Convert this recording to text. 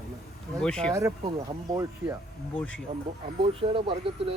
അമ്പോഷ്യ. കാരപ്പൊങ്ങ്, ഹംബോൾഷ്യ. അമ്പോഷ്യ. അമ്പോഷ്യയുടെ വർഗത്തിലെ.